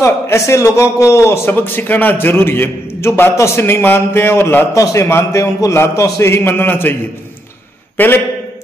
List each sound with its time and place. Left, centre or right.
0.0 s a man's voice: left
1.5 s a man's voice: left
4.7 s a man's voice: left
6.2 s a man's voice: left
8.0 s a man's voice: left